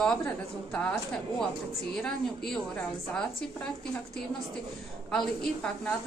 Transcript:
Dobre rezultate u apliciranju i u realizaciji projektnih aktivnosti, ali ipak.